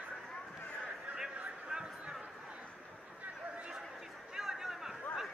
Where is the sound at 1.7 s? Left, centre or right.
Right.